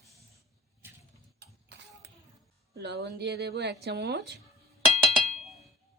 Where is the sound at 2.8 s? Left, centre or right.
Right.